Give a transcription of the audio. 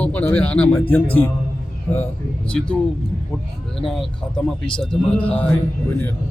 પણ હવે આના માધ્યમથી સીધું એના ખાતામાં પૈસા જમા થાય, કોઈને.